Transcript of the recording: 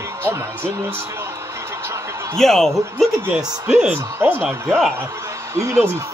Oh my goodness. Yo, look at that spin. Oh my god. Even though he